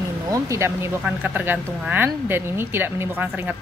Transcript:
Minum tidak menimbulkan ketergantungan dan ini tidak menimbulkan keringat.